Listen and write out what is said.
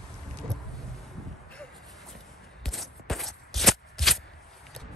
(no speech)